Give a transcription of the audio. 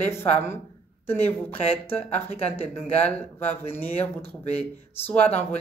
Les femmes, tenez-vous prêtes, African Teddungal va venir vous trouver, soit dans vos